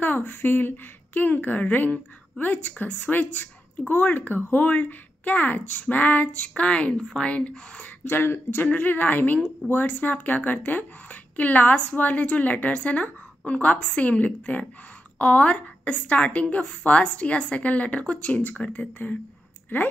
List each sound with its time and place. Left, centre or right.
0.0 s speech: left
8.0 s speech: left
8.6 s a woman's voice: left